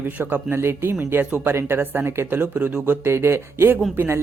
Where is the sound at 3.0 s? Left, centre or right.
Right.